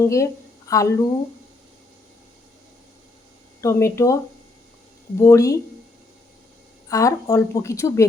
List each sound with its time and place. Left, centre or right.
0.0 s a woman's voice: centre
3.6 s a woman's voice: centre
5.2 s a woman's voice: centre
6.8 s a woman's voice: centre